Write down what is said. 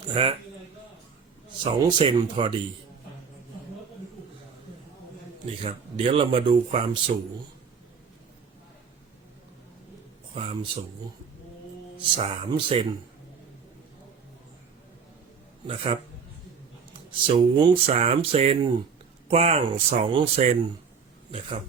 นะฮะ2 เซนพอดี นี่ครับ เดี๋ยวเรามาดูความสูง ความสูง 3 เซน นะครับ สูง 3 เซน กว้าง 2 เซน นะครับ